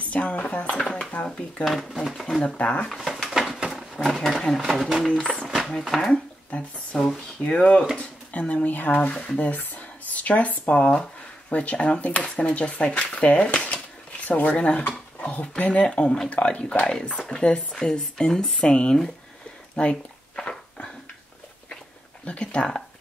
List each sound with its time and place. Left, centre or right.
0.1 s a sound: left
1.6 s speech: centre
2.5 s speech: left
3.3 s a sound: centre
3.9 s speech: centre
4.6 s speech: centre
5.0 s speech: centre
6.1 s speech: centre
7.4 s speech: left
19.7 s a sound: left
22.2 s speech: left